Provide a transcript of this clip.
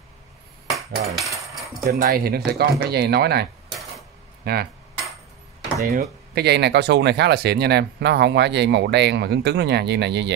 Rồi trên đây thì nó sẽ có một cái dây nối này nha, dây nước. Cái dây này cao su này khá là xịn nha anh em, nó không phải dây màu đen mà cứng cứng đâu nha, dây này dây.